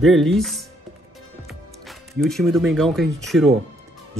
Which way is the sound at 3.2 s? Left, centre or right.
Centre.